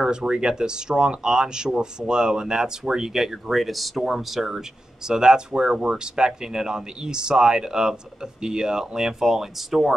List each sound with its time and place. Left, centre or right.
0.0 s speech: right; by 9.9 s centre